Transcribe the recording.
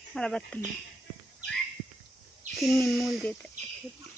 ಅರ ಬತ್ತನೆ ಕಿನ್ನಿನ್ ಮೂಲ್ದೈತೆ.